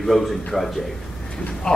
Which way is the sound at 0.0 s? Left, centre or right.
Centre.